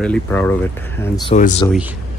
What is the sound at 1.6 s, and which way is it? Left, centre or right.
Speech, centre.